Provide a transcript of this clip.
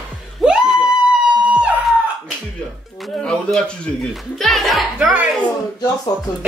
Sylvia, I will never choose you again. Guys, just for today.